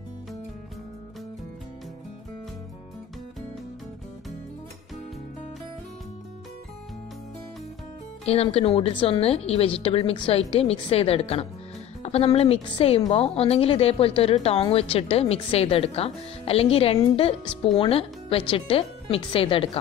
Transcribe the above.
ഇനി നമുക്ക് നൂഡിൽസ് ഒന്ന് ഈ വെജിറ്റബിൾ മിക്സുമായിട്ട് മിക്സ് ചെയ്തെടുക്കണം. അപ്പോൾ നമ്മൾ മിക്സ് ചെയ്യുമ്പോൾ ഒന്നെങ്കിൽ ഇതേപോലത്തെ ഒരു ടോങ് വെച്ചിട്ട് മിക്സ് ചെയ്തെടുക്കാം, അല്ലെങ്കിൽ 2 സ്പൂണ് വെച്ചിട്ട് മിക്സ് ചെയ്തെടുക്കാം.